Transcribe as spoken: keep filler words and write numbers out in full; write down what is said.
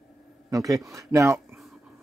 Okay, now